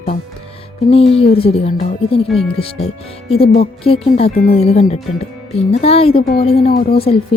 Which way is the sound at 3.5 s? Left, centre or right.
Left.